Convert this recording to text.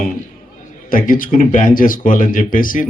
తగ్గించుకుని బ్యాన్ చేసుకోవాలని చెప్పేసి.